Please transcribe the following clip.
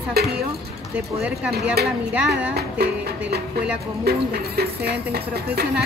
Desafío de poder cambiar la mirada de la escuela común, de los docentes y profesionales.